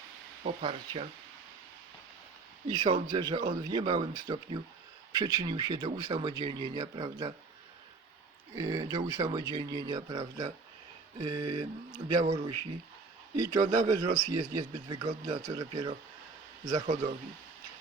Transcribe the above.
Poparcia. I sądzę, że on w niemałym stopniu przyczynił się do usamodzielnienia, prawda, Białorusi. I to nawet Rosji jest niezbyt wygodne, a co dopiero Zachodowi.